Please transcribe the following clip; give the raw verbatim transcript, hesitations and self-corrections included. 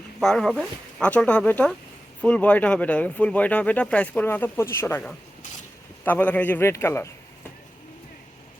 পার হবে, আঁচলটা হবে এটা, ফুল বডিটা হবে এটা, ফুল বডিটা হবে এটা। প্রাইস পড়বে মাত্র পঁচিশশো টাকা। তারপর দেখেন এই যে রেড কালার।